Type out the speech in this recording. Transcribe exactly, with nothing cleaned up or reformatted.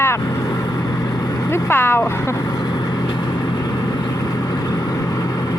าก หรือเปล่า